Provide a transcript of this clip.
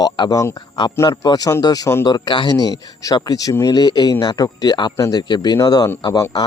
এবং আপনার পছন্দ সুন্দর কাহিনী সব কিছু মিলিয়ে এই নাটকটি আপনাদেরকে বিনোদন এবং।